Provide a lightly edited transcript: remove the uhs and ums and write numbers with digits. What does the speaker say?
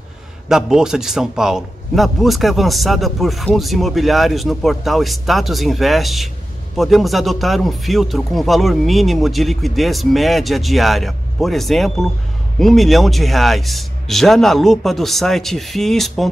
Da Bolsa de São Paulo. Na busca avançada por fundos imobiliários no portal Status Invest, podemos adotar um filtro com um valor mínimo de liquidez média diária, por exemplo, R$ 1 milhão. Já na lupa do site fiis.